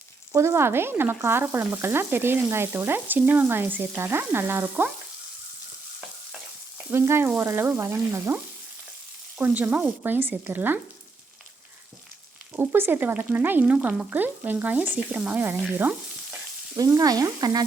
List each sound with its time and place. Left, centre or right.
0.3 s sizzle: right
6.9 s frying: right
7.3 s sizzle: right
7.8 s frying: right
9.4 s sizzle: right
12.5 s sizzle: right; by 14.1 s centre
14.1 s sizzle: right
16.7 s frying: right